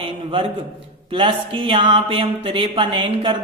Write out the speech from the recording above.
n वर्ग plus की यहाँ पे हम 53n कर।